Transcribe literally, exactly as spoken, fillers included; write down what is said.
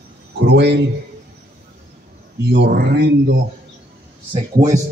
Cruel y horrendo secuestro.